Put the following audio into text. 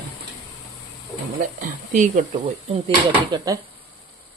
നമ്മുടെ തീ കെട്ടുപോയി. തീ കത്തിക്കട്ടെ.